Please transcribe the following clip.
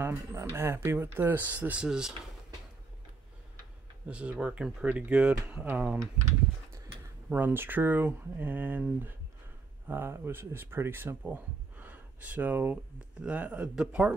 I'm happy with this. This is working pretty good. Runs true, and is pretty simple. So that the part.